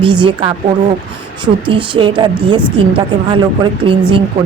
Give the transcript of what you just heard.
ভিজে কাপড় হোক, সুতি, সেটা দিয়ে স্কিনটাকে ভালো করে ক্লিনজিং করে।